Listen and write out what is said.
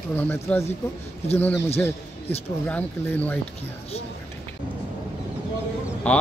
रोहमेत्रा जी को, जिन्होंने मुझे इस प्रोग्राम के लिए इनवाइट किया।